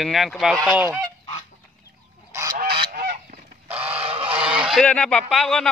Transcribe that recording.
Dengan kebal to. Tơ na papa ko na.